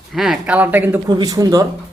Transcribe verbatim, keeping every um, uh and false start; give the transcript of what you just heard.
হ্যাঁ, কালারটা কিন্তু খুবই সুন্দর।